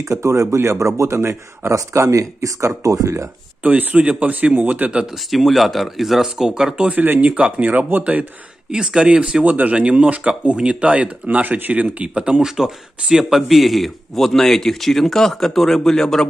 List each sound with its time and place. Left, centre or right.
0.0 s speech: right
0.6 s speech: right
3.6 s speech: right
5.0 s speech: centre
7.2 s speech: right
8.7 s speech: centre